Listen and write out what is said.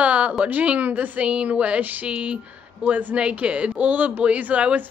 Watching the scene where she was naked, all the boys that I was